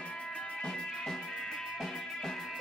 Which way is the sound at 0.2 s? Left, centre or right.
Left.